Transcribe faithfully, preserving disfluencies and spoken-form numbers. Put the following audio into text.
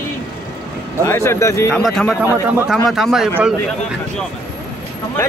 हाय श्रद्धा जी. थांबा थांबा थांबा थांबा थांबा थांबा, हे पळू.